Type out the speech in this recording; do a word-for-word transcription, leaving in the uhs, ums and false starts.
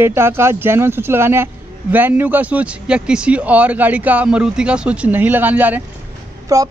Creta का genuine switch लगाने हैं, वेन्यू का स्विच या किसी और गाड़ी का, मारुति का स्विच नहीं लगाने जा रहे हैं।